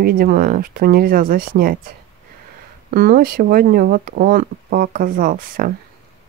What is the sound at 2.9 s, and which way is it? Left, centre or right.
Speech, right.